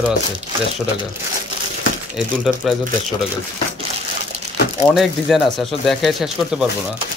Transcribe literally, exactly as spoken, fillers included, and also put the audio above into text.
আছে দেড়শো টাকা। এই দুলটার প্রাইসও দেড়শো টাকা। অনেক ডিজাইন আছে, আসলে দেখায় শেষ করতে পারবো না।